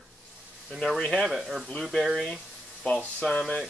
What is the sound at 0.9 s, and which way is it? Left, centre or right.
Speech, centre.